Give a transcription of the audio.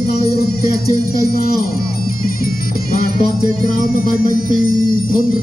ដោយរន្ទះជើងទៅមក បាទ ទាត់ជើងក្រោមមកបាញ់មិញពីធុន។